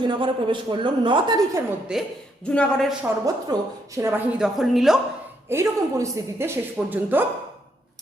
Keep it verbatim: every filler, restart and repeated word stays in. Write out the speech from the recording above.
জুনাগড়ে প্রবেশ করলো। ন তারিখের মধ্যে জুনাগড়ের সর্বত্র সেনাবাহিনী দখল নিল। এইরকম পরিস্থিতিতে শেষ পর্যন্ত।